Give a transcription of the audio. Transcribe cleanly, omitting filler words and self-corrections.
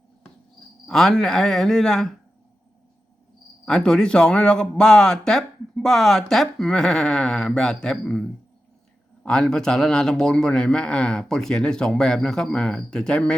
อันไอ้นี่นะ อันตั๋วตี้สองนะ เฮาก็บ้าแต๊บ บ้าแต๊บ บ้าแต๊บ อันภาษาล้านนาตางบนเปิ้นหันก่อ เปิ้นเขียนได้สองแบบนะครับ จะใจ๊ไม้